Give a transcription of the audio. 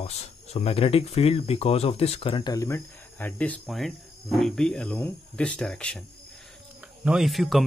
So magnetic field because of this current element at this point will be along this direction. Now if you